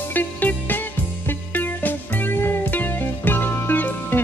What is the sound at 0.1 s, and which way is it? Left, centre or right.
Music, left.